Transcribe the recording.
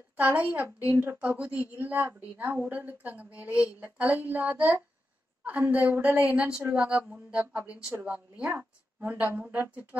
தலை அப்படின்ற பகுதி இல்லை அப்படின்னா உடலுக்கு அங்க வேலையே இல்லை. தலை இல்லாத அந்த உடலை என்னன்னு சொல்லுவாங்க? முண்டம் அப்படின்னு சொல்லுவாங்க இல்லையா? முண்டம் முண்டம் திட்டுவாங்க.